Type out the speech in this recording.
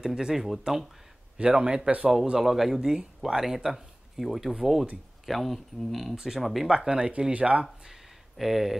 36 volts. Então, geralmente o pessoal usa logo aí o de 48 volts, que é um sistema bem bacana aí, que ele já é